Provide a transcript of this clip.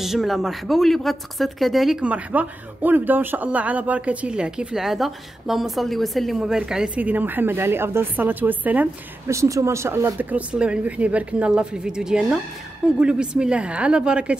الجملة مرحبا، واللي بغى التقسيط كذلك مرحبا. ونبداو ان شاء الله على بركة الله كيف العادة. اللهم صل وسلم وبارك على سيدنا محمد عليه أفضل الصلاة والسلام. باش نتوما ان شاء الله تذكروا تصليوا على النبي وحنا يبارك لنا الله في الفيديو ديالنا، ونقولوا بسم الله على بركة.